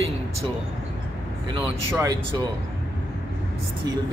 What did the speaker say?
To, you know, try to steal.